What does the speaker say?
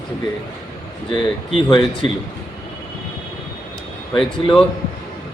থেকে যে কি হয়েছিল।